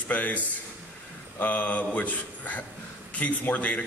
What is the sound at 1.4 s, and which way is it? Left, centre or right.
A man's voice, left.